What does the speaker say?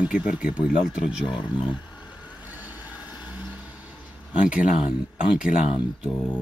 Anche perché poi l'altro giorno anche l'Anto.